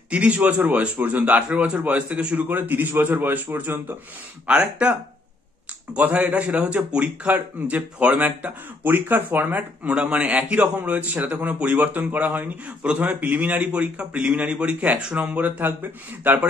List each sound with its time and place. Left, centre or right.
0.1 s speech: centre
4.5 s speech: centre
5.9 s speech: centre